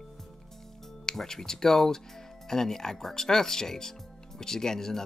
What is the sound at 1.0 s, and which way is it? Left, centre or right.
Speech, centre.